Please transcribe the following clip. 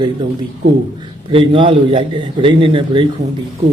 ရိတ်3ဒီ9ဘရိတ်5လို့ရိုက်တယ်ဘရိတ်2နဲ့ဘရိတ်ခွန်ဒီ9။